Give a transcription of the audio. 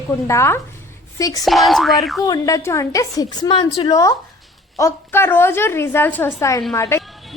లేకుండా 6 మంత్స్ వరకు ఉండొచ్చు. అంటే 6 మంత్స్లో ఒక్కరోజు రిజల్ట్స్ వస్తాయన్నమాట.